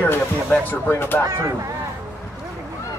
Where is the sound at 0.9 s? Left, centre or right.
Left.